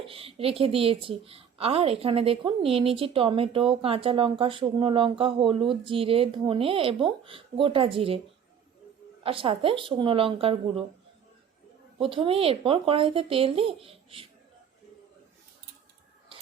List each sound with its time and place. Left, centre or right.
0.0 s a woman's voice: right
9.2 s a woman's voice: centre
11.9 s a woman's voice: centre